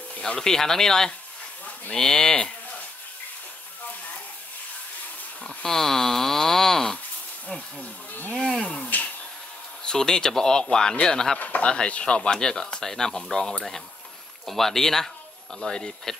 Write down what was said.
นี่ครับลูกพี่หันทางนี้หน่อย นี่ สูตรนี้จะบออกหวานเยอะนะครับ ถ้าใครชอบหวานเยอะก็ใส่น้ำหอมดองเข้าไปได้แหม ผมว่าดีนะ อร่อยดีเผ็ด